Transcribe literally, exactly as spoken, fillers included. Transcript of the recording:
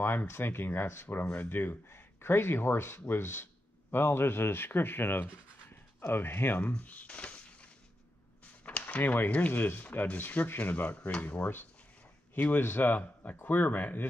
I'm thinking that's what I'm gonna do. Crazy Horse was, well, there's a description of, of him. Anyway, here's a, a description about Crazy Horse. He was uh, a queer man.